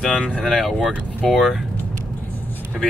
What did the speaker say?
Done, and then I got work at 4. Gonna be